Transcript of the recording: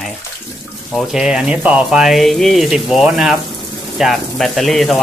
โอเค อันนี้ต่อไฟ 20 โวลต์นะครับ จากแบตเตอรี่ส